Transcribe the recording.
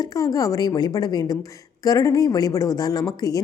எதற்காக அவரை வழிபட வேண்டும்? கருடனை வழிபடுவதால் நமக்கு